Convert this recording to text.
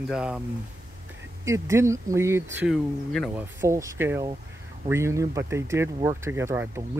And it didn't lead to, you know, a full-scale reunion, but they did work together, I believe.